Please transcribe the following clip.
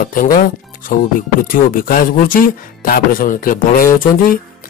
ପ୍ରତ୍ୟଙ୍ଗ ସବୁ ବୃଦ୍ଧି ଓ ବିକାଶ କରୁଛି। ତାପରେ ସେମାନେ ଯେତେବେଳେ ବଡ଼ ହେଉଛନ୍ତି।